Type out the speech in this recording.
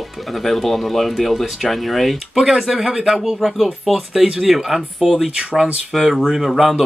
And available on the loan deal this January. But guys, there we have it. That will wrap it up for today's video and for the transfer rumour roundup.